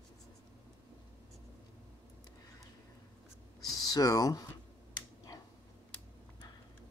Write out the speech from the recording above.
So.